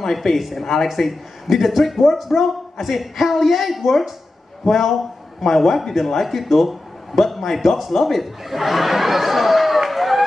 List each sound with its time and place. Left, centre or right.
0.1 s a man's voice: centre